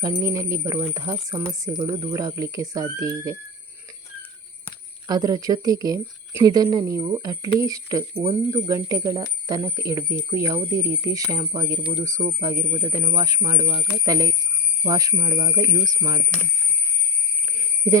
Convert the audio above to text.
ಕಣ್ಣಿನಲ್ಲಿ ಬರುವಂತಹ ಸಮಸ್ಯೆಗಳು ದೂರ ಆಗಲಿಕ್ಕೆ ಸಾಧ್ಯ ಇದೆ. ಅದರ ಜೊತೆಗೆ ಇದನ್ನು ನೀವು ಅಟ್ಲೀಸ್ಟ್ 1 ಗಂಟೆಗಳ ತನಕ ಇಡಬೇಕು. ಯಾವುದೇ ರೀತಿ ಶ್ಯಾಂಪು ಆಗಿರ್ಬೋದು, ಸೋಪ್ ಆಗಿರ್ಬೋದು, ಅದನ್ನು ವಾಶ್ ಮಾಡುವಾಗ, ತಲೆ ವಾಶ್ ಮಾಡುವಾಗ ಯೂಸ್ ಮಾಡಬಾರ್ದು. ಇದನ್ನು.